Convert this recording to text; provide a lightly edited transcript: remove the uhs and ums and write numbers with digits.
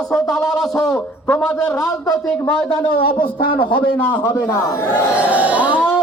আছো, দালাল আছো, তোমাদের রাজনৈতিক ময়দানে অবস্থান হবে না, হবে না। আর।